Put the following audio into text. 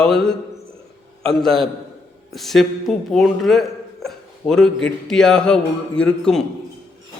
அதாவது அந்த செப்பு போன்ற ஒரு கெட்டியாக இருக்கும்.